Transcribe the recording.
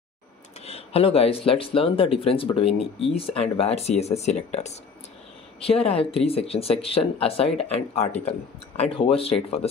Hello guys, let's learn the difference between is and var CSS selectors. Here I have three sections: section, aside and article, and hover state for the